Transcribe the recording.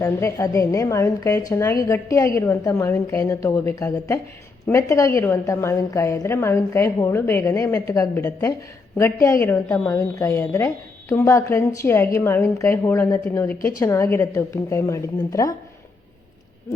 ಅಂದರೆ ಅದೇನೆ ಮಾವಿನಕಾಯಿ ಚೆನ್ನಾಗಿ ಗಟ್ಟಿಯಾಗಿರುವಂಥ ಮಾವಿನಕಾಯಿನ ತೊಗೋಬೇಕಾಗತ್ತೆ. ಮೆತ್ತಗಾಗಿರುವಂಥ ಮಾವಿನಕಾಯಿ ಆದರೆ ಮಾವಿನಕಾಯಿ ಹೋಳು ಬೇಗನೆ ಮೆತ್ತಗಾಗಿಬಿಡುತ್ತೆ. ಗಟ್ಟಿಯಾಗಿರುವಂಥ ಮಾವಿನಕಾಯಿ ಆದರೆ ತುಂಬ ಕ್ರಂಚಿಯಾಗಿ ಮಾವಿನಕಾಯಿ ಹೋಳನ್ನು ತಿನ್ನೋದಕ್ಕೆ ಚೆನ್ನಾಗಿರುತ್ತೆ ಉಪ್ಪಿನಕಾಯಿ ಮಾಡಿದ ನಂತರ.